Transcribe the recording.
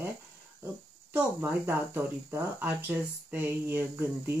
tocmai datorită acestei gândiri.